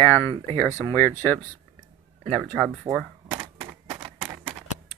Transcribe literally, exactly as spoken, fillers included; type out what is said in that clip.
And here are some weird chips. Never tried before.